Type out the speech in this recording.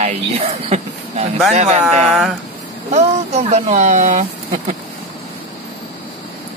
Ng Banwa. 710. Oh, konbanwa.